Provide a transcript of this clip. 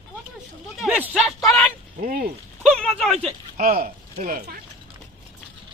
বিশ্বাস করেন, খুব মজা হয়েছে। হ্যাঁ।